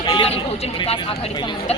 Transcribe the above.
ठिकाणी बहुजन विकास आघाडीचा मंडप.